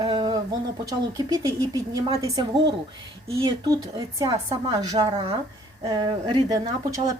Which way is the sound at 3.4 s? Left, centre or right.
Centre.